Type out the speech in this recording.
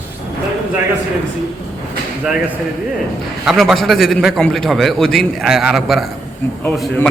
তাই জায়গা ছেড়ে দিছি, জায়গা ছেড়ে দিয়ে। আপনার বাসাটা যেদিন ভাই কমপ্লিট হবে ওই দিন আরেকবার অবশ্যই।